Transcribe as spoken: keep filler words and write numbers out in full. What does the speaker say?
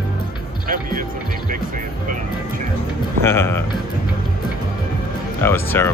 I hope you get something big so you put it on my channel. That was terrible.